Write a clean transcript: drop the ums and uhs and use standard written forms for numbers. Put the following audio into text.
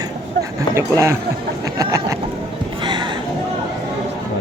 Joke lang.